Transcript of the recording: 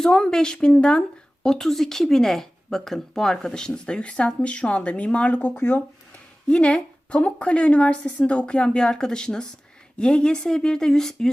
115 binden 32 bine bakın bu arkadaşınız da yükseltmiş. Şu anda mimarlık okuyor. Yine Pamukkale Üniversitesi'nde okuyan bir arkadaşınız YGS 1'de.